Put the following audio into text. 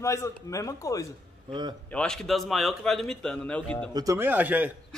Mas a mesma coisa. É. Eu acho que das maiores que vai limitando, né, o guidão. Eu também acho, é.